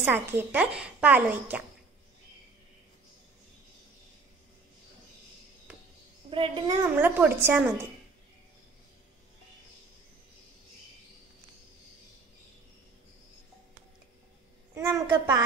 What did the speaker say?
ആക്കിയിട്ട് പാലൊഴിക്കാം. ബ്രെഡിനെ നമ്മൾ പൊടിച്ചാൽ മതി. നമുക്ക്.